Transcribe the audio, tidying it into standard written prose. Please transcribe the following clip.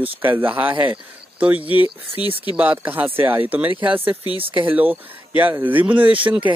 Use कर रहा है। तो ये फीस की बात कहाँ से आ रही? तो मेरे ख्याल से फीस कह लो या रिम्यूनरेशन कह।